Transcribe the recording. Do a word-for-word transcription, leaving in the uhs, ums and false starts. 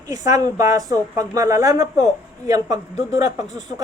Isang baso. Pag malala na po yung pagdudura at pagsusuka.